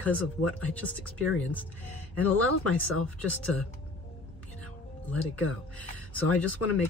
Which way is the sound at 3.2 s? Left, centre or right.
Centre.